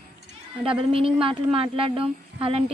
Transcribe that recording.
Double meaning మాటలు మాట్లాడడం అలాంటి.